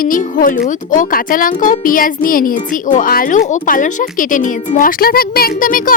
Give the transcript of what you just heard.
হলুদ ও কাঁচা লঙ্কা ও পেঁয়াজ নিয়ে নিয়েছি ও আলু ও পালং শাক কেটে নিয়েছি। মশলা থাকবে একদমই কম।